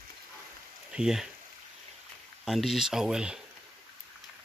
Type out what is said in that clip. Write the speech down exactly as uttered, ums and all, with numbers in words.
Here. And this is our well.